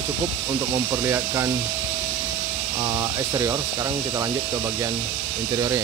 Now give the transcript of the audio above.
Cukup untuk memperlihatkan eksterior. Sekarang kita lanjut ke bagian interiornya.